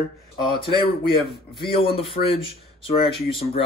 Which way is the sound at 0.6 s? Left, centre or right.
Left.